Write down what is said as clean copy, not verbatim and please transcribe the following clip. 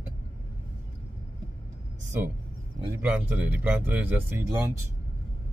So, what's the plan today? The plan today is just to eat lunch.